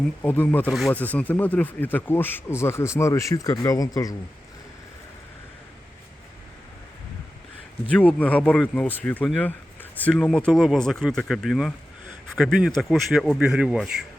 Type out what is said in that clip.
1 метр 20 см і також захисна решітка для вантажу. Діодне габаритне освітлення, цільнометалева закрита кабіна. В кабіні також є обігрівач.